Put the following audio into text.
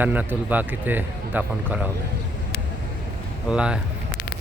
জান্নাতুল বাকিতে দাফন করা হবে। আল্লাহ।